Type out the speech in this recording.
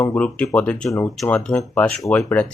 Group D পদের জন্য উচ্চ মাধ্যমিক পাস উভয় প্রার্থী।